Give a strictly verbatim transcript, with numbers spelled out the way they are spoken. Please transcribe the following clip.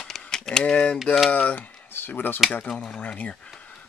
And uh, let's see what else we got going on around here.